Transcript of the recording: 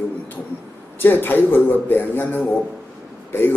唔同，即係睇佢個病因咧，我俾。